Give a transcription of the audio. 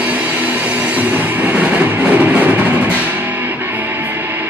(no speech)